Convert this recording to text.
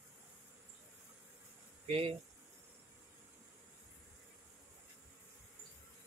Oke.